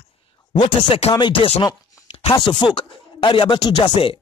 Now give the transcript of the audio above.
Wote sɛ coming days no, Hearts of Oak ɛde abɛto dwa sɛ.